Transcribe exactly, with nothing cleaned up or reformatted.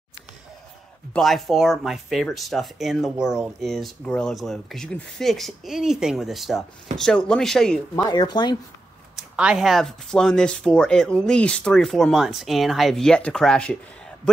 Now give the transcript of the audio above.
By far, my favorite stuff in the world is Gorilla Glue, because you can fix anything with this stuff. So let me show you my airplane. I have flown this for at least three or four months, and I have yet to crash it.